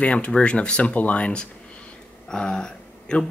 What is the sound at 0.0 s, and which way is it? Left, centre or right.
Speech, left.